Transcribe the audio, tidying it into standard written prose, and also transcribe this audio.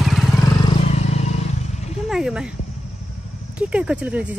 Gay my gay my, की कहि कऽ चलि गेलै?